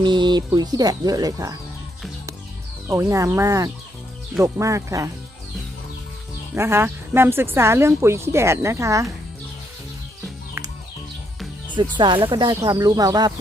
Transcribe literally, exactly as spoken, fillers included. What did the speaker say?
มีปุ๋ยขี้แดดเยอะเลยค่ะ โอ้ยงามมาก ดกมากค่ะ นะคะแหม่มศึกษาเรื่องปุ๋ยขี้แดดนะคะ ศึกษาแล้วก็ได้ความรู้มาว่า